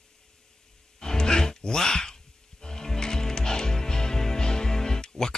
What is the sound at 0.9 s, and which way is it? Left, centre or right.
Music, centre.